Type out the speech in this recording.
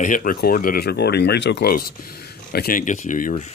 I hit record that it's recording. Why are you so close? I can't get you. You're.